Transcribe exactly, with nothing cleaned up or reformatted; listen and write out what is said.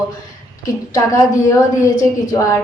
টাকা দিয়েও দিয়েছে কিছু আর।